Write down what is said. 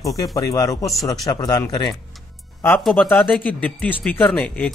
के परिवारों को सुरक्षा प्रदान करें। आपको बता दें कि डिप्टी स्पीकर ने एक